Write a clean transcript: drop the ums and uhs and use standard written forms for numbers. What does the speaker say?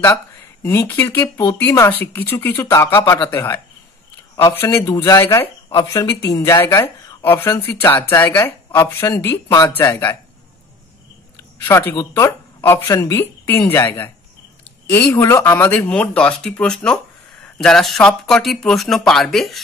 দাগ, নিখিলকে প্রতি মাসে কিছু কিছু টাকা পাঠাতে হয়। অপশন এ 2 জায়গায়, অপশন বি 3 জায়গায়, অপশন সি 4 জায়গায়, অপশন ডি 5 জায়গায়। সঠিক উত্তর অপশন বি 3 জায়গায়। এই হলো আমাদের মোট 10টি প্রশ্ন। যারা সবকটি প্রশ্ন পারবে।